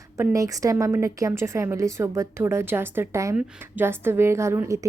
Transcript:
पण next time आम्ही नक्की आमच्या फॅमिलीसोबत थोडं जास्त टाईम, जास्त वेळ घालून इथे.